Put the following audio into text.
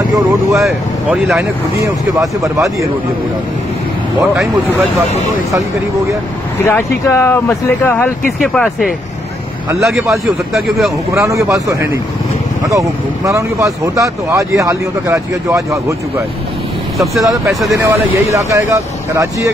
जो रोड हुआ है और ये लाइनें खुली हैं, उसके बाद से बर्बाद ही है रोड ये पूरा। बहुत टाइम हो चुका है इस बात को, तो एक साल के करीब हो गया। कराची का मसले का हल किसके पास है? अल्लाह के पास ही हो सकता है, क्योंकि हुक्मरानों के पास तो है नहीं। अगर हुक्मरानों के पास होता तो आज ये हाल नहीं होता कराची का जो आज हो चुका है। सबसे ज्यादा पैसा देने वाला यही इलाका है, कराची है।